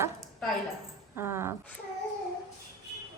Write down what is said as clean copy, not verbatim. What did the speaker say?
ताईला. हा.